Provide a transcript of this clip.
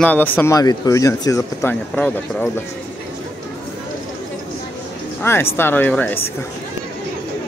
Знала сама відповіді на ці запитання, правда, правда. Ай, староєврейська.